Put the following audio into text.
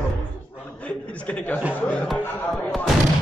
He's gonna go.